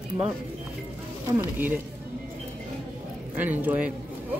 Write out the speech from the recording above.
But I'm gonna eat it and enjoy it.